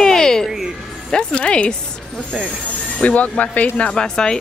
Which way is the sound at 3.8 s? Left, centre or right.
Centre.